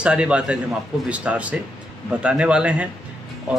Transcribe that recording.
सारी बातें हम आपको विस्तार से बताने वाले हैं। और।